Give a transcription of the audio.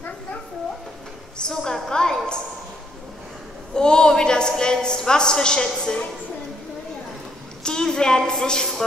Sogar Gold. Oh, wie das glänzt, was für Schätze. Die werden sich freuen.